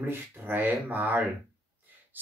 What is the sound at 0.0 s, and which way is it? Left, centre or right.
Speech, right.